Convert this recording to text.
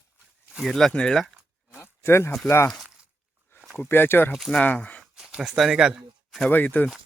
घेतलाच नेळला. चल, आपला कुप्याच्यावर अपना रस्ता निकाल. हे बघ इथून.